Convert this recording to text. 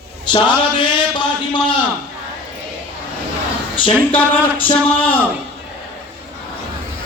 శారదే పాహి మాం, శంకర రక్ష మాం.